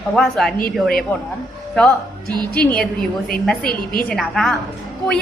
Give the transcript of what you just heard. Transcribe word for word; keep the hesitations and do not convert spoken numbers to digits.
ဘဝဆိုတာနေပျော်တယ်ပေါ့နော်။တော့ဒီကြည့်နေတဲ့သူတွေကိုစိ message လေးပေးချင်တာကကို